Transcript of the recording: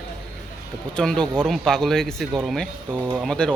তো প্রচণ্ড গরম, পাগল হয়ে গেছে গরমে। তো আমাদের।